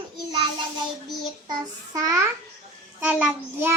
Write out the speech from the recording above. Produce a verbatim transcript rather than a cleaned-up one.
Ilalagay dito sa lalagyan.